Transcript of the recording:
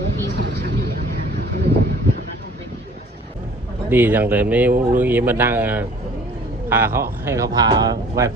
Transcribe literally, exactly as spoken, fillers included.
มีสองชั้นอยู่แล้วนะคะก็เลยจะสามารถออกไป ดีจังเลยไม่รู้งี้มานั่ง พาเขาให้เขาพาไหว้。